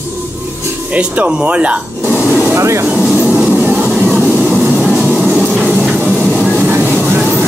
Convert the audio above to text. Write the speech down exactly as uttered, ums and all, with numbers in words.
Esto mola. Arriba.